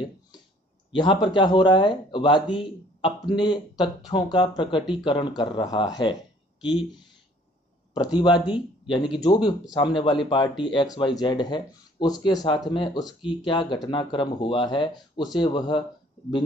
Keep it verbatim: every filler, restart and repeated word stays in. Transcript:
यहाँ पर क्या हो रहा है, वादी अपने तथ्यों का प्रकटीकरण कर रहा है कि प्रतिवादी यानी कि जो भी सामने वाली party x Y Z है उसके साथ में उसकी क्या घटनाक्रम हुआ है उसे वह।